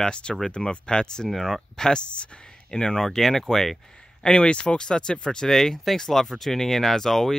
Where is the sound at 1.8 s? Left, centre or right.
Centre.